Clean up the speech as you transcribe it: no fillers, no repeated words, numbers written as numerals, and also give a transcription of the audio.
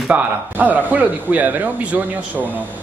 Fara. Allora, quello di cui avremo bisogno sono